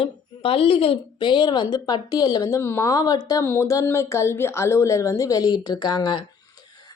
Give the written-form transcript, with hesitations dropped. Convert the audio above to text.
பள்ளிகள் பெயர் வந்து பட்டியலில் வந்து மாவட்ட முதன்மை கல்வி அலுவலர் வந்து வெளியிட்டிருக்காங்க.